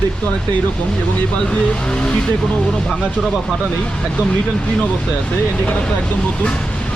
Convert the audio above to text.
দেখতে অনেকটা এরকম এবং এই পাশ দিয়ে কিটে কোনো কোনো ভাঙাচোরা বা ফাটা নেই, একদম neat and clean অবস্থায় আছে। ইন্ডিকেটারটা একদম নতুন।